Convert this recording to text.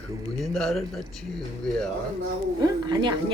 그분이 나를 다 찍은 거야. 응? 아니야, 아니야.